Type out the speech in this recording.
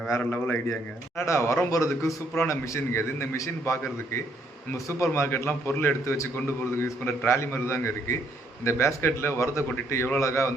வேற லெவல் ஐடியாங்க. என்னடா உரம் போகிறதுக்கு சூப்பரான மிஷினுங்க இது. இந்த மிஷின் பார்க்கறதுக்கு நம்ம சூப்பர் மார்க்கெட்லாம் பொருள் எடுத்து வச்சு கொண்டு போகிறதுக்கு யூஸ் பண்ணுற ட்ராலி மாதிரி தாங்க இருக்குது. இந்த பேஸ்கெட்டில் உரத்தை கொட்டிட்டு எவ்வளோ அழகாக வந்து.